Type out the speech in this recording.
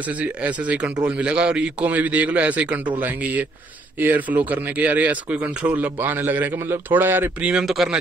ऐसे ऐसे ही कंट्रोल मिलेगा। और इको में भी देख लो ऐसे ही कंट्रोल आएंगे ये एयर फ्लो करने के। यार ये ऐसा कोई कंट्रोल अब आने लग रहे हैं कि मतलब थोड़ा यार प्रीमियम तो करना।